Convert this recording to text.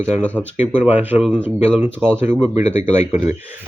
চ্যানেলটা সাবস্ক্রাইব করে পাশে bell call set করবে, ভিডিওতে লাইক করে দেবে।